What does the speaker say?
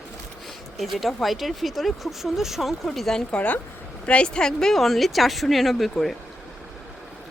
এই যেটা হোয়াইটের ভিতরে খুব সুন্দর শঙ্খ ডিজাইন করা, প্রাইস থাকবে অনলি 499 করে।